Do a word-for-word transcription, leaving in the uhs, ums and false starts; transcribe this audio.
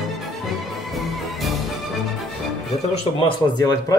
Для того, чтобы масло сделать правильно,